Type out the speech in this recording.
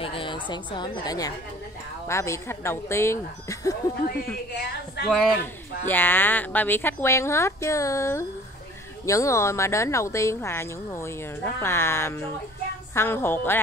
Sáng sớm rồi cả nhà. Ba vị khách đầu tiên. Quen. Dạ, ba vị khách quen hết chứ. Những người mà đến đầu tiên là những người rất là thân thuộc ở đây.